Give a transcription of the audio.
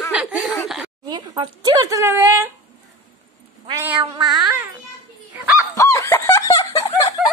వచ్చి కొడుతున్నావే.